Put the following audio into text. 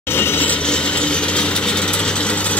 (no speech)